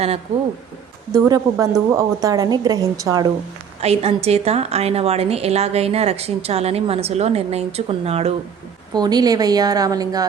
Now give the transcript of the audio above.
తనకు దూరపు బంధువు అవుతాడని గ్రహించాడు. అంచేత ఆయన వాడిని ఎలాగైనా రక్షించాలని మనసులో నిర్ణయించుకున్నాడు. పోనీలేవయ్యా రామలింగా!